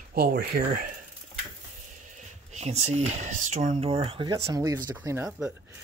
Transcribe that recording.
While we're here, you can see storm door. We've got some leaves to clean up, but